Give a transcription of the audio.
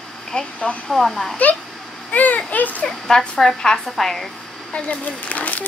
Okay, don't pull on that. That's for a pacifier.